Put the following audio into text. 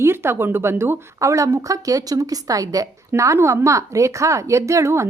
ನೀರು ತಗೊಂಡು ಬಂದು ಅವಳ ಮುಖಕ್ಕೆ ಚುಮುಕಿಸ್ತಾ ಇದ್ದೆ. ನಾನು ಅಮ್ಮ, ರೇಖಾ ಎದ್ದೇಳು.